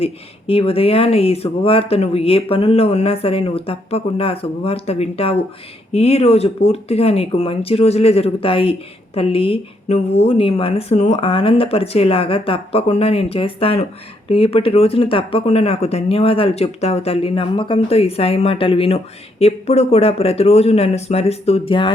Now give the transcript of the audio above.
ఈ ఉదయాన్నే ఈ శుభవార్త నువ్వు ఏ పనుల్లో ఉన్నా సరే నువ్వు తప్పకుండా ఆ శుభవార్త వింటావు. ఈ రోజు పూర్తిగా నీకు మంచి రోజులే జరుగుతాయి తల్లి. నువ్వు నీ మనసును ఆనందపరిచేలాగా తప్పకుండా నేను చేస్తాను. రేపటి రోజున తప్పకుండా నాకు ధన్యవాదాలు చెప్తావు తల్లి. నమ్మకంతో ఈ సాయి మాటలు విను. ఎప్పుడు కూడా ప్రతిరోజు నన్ను స్మరిస్తూ ధ్యానం.